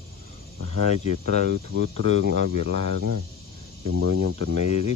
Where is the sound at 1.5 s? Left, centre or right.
Right.